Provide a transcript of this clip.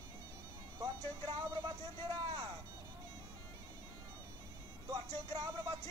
ទាត់ជើងក្រោមរបស់ធឿនធីរ៉ា ទាត់ជើងក្រោមរបស់